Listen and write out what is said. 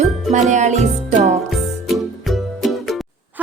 Malayalees Talks.